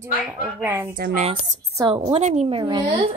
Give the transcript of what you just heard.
Do randomness. So what I mean by randomness.